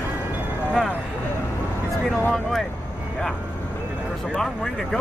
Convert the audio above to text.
It's been a long way. Yeah. There's a long way to go.